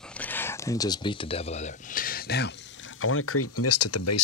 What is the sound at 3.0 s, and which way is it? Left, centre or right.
Speech, left.